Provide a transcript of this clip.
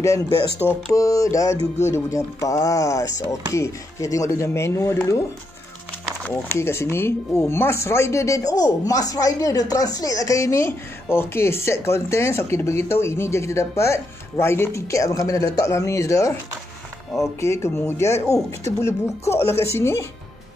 Dan back stopper dan juga dia punya pas. Okey, kita tengok dia punya manual dulu. Okey, kat sini. Oh, Mask Rider dia. Oh, Mask Rider dia translate lah kali ni. Okey, set contents. Okey, dia beritahu ini je kita dapat. Rider ticket abang kami dah letak dalam ni sudah. Okey, kemudian oh, kita boleh buka lah kat sini.